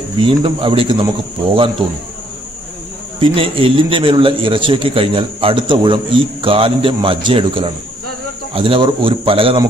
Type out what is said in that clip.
വീണ്ടും അവിടേക്ക് നമുക്ക് പോകാൻ തോന്നും. പിന്നെ എല്ലിന്റെ മേലുള്ള ഇറച്ചിയൊക്കെ കഴിഞ്ഞാൽ അടുത്ത ഊഴം ഈ കാലിന്റെ മജ്ജ എടുക്കലാണ്. അതിനവർ ഒരു പലക നമുക്ക്